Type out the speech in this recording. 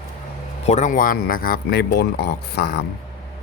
ผลรางวัลนะครับในบนออก3